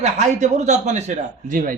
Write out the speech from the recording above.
হাইটে বড়, জাত মানে সেরা। জি ভাই।